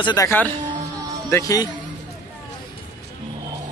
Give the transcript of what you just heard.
দেখার, দেখি।